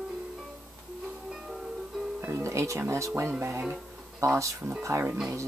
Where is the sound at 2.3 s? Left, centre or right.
Right.